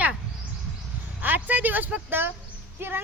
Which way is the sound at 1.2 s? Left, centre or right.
Right.